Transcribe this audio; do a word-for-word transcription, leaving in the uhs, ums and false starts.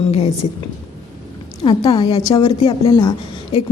घ्यायचे. आता याच्यावरती आपल्याला एक.